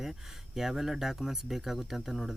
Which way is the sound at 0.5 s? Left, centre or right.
Centre.